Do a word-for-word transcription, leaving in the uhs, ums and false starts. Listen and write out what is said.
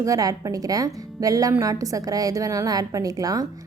Sugar add பண்ணிக்கிறேன். வெல்லம், நாட்டு சர்க்கரை எது வேணாலும் ஆட் பண்ணிக்கலாம்.